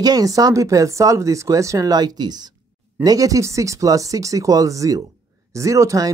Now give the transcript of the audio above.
Again, some people solve this question like this. Negative 6 plus 6 equals 0. 0 times